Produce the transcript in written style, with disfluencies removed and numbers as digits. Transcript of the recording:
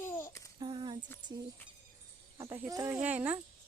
हा चिची. आता इथं हे आहे ना.